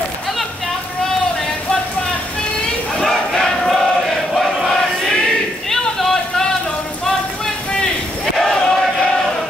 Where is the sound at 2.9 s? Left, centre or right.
Centre.